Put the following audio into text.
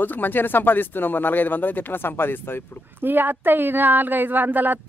రోజుకు మంచిగానే సంపాదిస్తున్నావు మరి 400-500 అయితే ఎట్లా సంపాదిస్తావు ఇప్పుడు? ఈ అత్త ఈ 400-500.